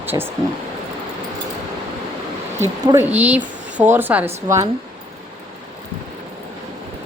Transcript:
చేసుకున్నాం. ఇప్పుడు ఈ 4 సారీస్ 1.